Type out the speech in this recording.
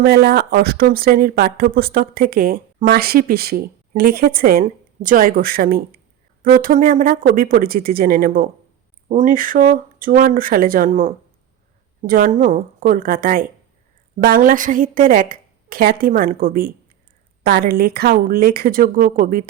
মেলা অষ্টম শ্রেণীর পাঠ্যপুস্তক থেকে মাসি পিসি, লিখেছেন জয় গোস্বামী। প্রথমে আমরা কবি পরিচিতি জেনে নেব। 1954 সালে জন্ম কলকাতায়। বাংলা সাহিত্যের এক খ্যাতিমান কবি। তার লেখা উল্লেখযোগ্য কবিতা।